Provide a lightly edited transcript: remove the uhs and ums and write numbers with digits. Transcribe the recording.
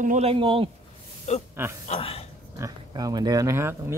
ตรงนู้นเลยงง อ่ะ ก็เหมือนเดิมนะครับตรงนี้